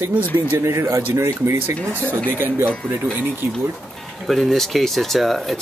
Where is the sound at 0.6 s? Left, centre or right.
Right.